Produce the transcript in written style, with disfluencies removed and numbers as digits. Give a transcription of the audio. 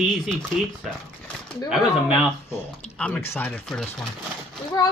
Cheesy pizza. That was a mouthful. I'm excited for this one. We were all